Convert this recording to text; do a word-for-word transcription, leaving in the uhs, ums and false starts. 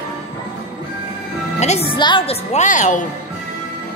And this is loud as well.